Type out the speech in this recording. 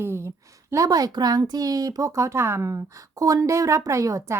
และบ่อยครั้งที่พวกเขาทำคุณได้รับประโยชน์จา